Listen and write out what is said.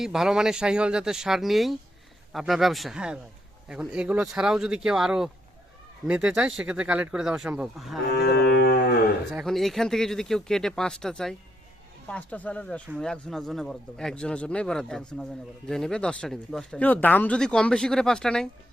ভালো মানের শাহিওয়াল জাতের সার নিয়েই আপনার ব্যবসা। হ্যাঁ ভাই। এখন এগুলো ছাড়াও যদি কেউ আরো নিতে চায় সেক্ষেত্রে কালেক্ট করে দেওয়া সম্ভব? হ্যাঁ, দিতে পারবো। আচ্ছা, এখন এখান থেকে যদি কেউ কেটে পাঁচটা চাই? পাঁচটা চালে দেওয়ার সময় একজনের জন্য বরাদ্দ ভাই। একজনের জন্যই বরাদ্দ। একজনের জন্য বরাদ্দ। যে নেবে 10টা নেবে। 10টা। কিন্তু দাম যদি কম বেশি করে পাঁচটা নেয়?